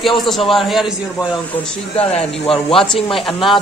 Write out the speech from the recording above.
কি অবস্থা সবার? Here is your boy Ankon Sikdar and you are watching my another.